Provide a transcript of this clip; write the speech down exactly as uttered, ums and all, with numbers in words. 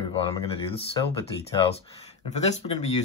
Move on, and we're gonna do the silver details. And for this, we're gonna be using